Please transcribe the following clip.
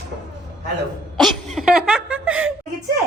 Hello.